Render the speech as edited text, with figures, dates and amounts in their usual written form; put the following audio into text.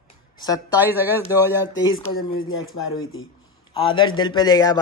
27 अगस्त 2023 को जब muesli expire हुई थी। आदर्श दिल पे ले गया।